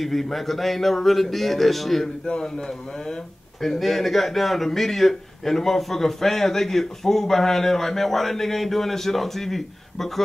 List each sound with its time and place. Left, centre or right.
0.0 s a man's voice: centre
2.2 s a man's voice: centre
3.6 s a man's voice: centre